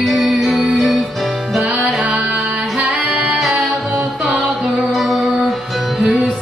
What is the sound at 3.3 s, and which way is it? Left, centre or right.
Music, centre.